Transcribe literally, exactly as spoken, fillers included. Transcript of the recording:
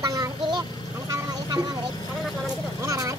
বাংলা কিনলে আমি সাগর এই সাগর। সাগর মাছ মামা।